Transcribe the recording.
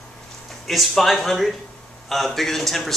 Is 500 bigger than 10%?